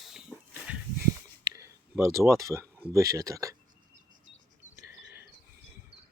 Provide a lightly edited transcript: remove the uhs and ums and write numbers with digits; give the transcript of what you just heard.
Bardzo łatwe wysiać tak.